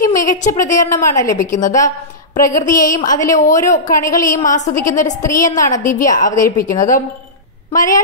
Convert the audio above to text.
മികച്ച പ്രതികരണമാണ് ലഭിക്കുന്നത്. പ്രകൃതിയെയും അതിലെ ഓരോ കണികളെയും ആസ്വദിക്കുന്ന ഒരു സ്ത്രീ എന്നാണ് ദിവ്യ അവതരിപ്പിക്കുന്നത്. മലയാള.